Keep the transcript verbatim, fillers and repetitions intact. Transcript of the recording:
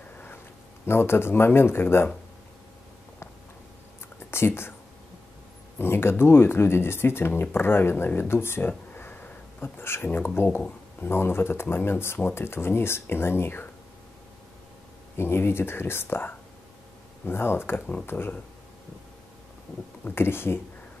Но вот этот момент, когда Тит негодует, люди действительно неправедно ведут себя по отношению к Богу, но он в этот момент смотрит вниз и на них, и не видит Христа. Да, вот как мы тоже грехи.